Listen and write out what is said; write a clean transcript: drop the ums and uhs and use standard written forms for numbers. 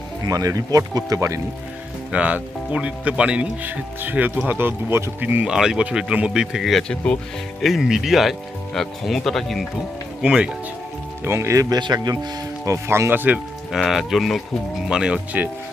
মানে রিপোর্ট করতে পারিনি, সেহেতু হয়তো 2 বছর 3-2.5 বছর এটার মধ্যেই থেকে গেছে। তো এই মিডিয়ায় ক্ষমতাটা কিন্তু কমে গেছে এবং এ বেশ একজন ফাঙ্গাসের জন্য খুব মানে হচ্ছে।